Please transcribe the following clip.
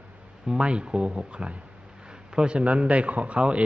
ไม่โกหกใคร เพราะฉะนั้นได้เขาเ